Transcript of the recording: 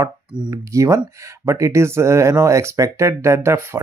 Given, but it is expected that the